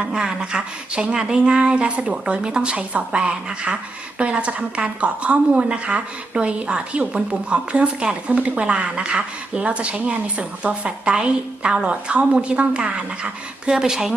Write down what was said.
กงานนะคะ ใช้งานได้ง่ายและสะดวกโดยไม่ต้องใช้ซอฟต์แวร์นะคะ โดยเราจะทำการกรอกข้อมูลนะคะ โดยที่อยู่บนปุ่มของเครื่องสแกนหรือเครื่องบันทึกเวลานะคะแล้วเราจะใช้งานในส่วนของตัวแฟลชไดรฟ์ดาวน์โหลดข้อมูลที่ต้องการนะคะ เพื่อไปใช้